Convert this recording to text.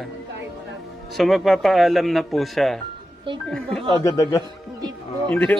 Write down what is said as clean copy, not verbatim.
So magpapaalam na po siya. Agad-agad. Hindi po. Hindi.